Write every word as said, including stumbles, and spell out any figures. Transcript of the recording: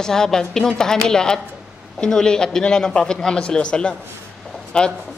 Sahaba, pinuntahan nila at hinuli at dinala ng Prophet Muhammad sallallahu alaihi wasallam. At